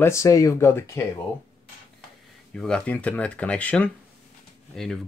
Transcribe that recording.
Let's say you've got the cable, you've got internet connection, and you've